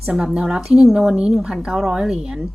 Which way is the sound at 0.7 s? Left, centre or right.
Right.